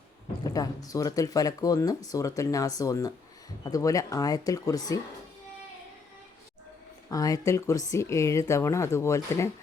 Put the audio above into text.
കേട്ടോ. സൂറത്തുൽ ഫലക്ക് 1, സൂറത്തുൽ നാസ് 1. അതുപോലെ ആയത്തുൽ കുർസി 7 തവണ. അതുപോലെ തന്നെ.